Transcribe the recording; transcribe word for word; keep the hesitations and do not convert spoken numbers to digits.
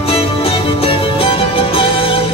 (no speech)